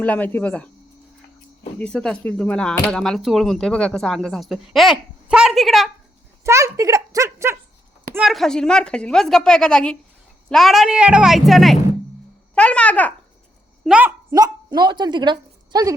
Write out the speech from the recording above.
मला माहिती बघा, दिसत असतील तुम्हाला. हा बघा, मला चोळ म्हणतोय बघा, कसा अंग घासतोय. ए चाल तिकडं, चाल तिकडं, चल चल, मार खाशील, मार खाशील. बस गप्पा एका जागी. लाडाने येडं व्हायचं नाही. चल मागा. No no no, चल तिकडं, चल तिकडं.